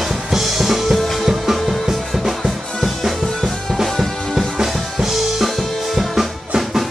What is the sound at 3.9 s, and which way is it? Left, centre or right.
Music, centre.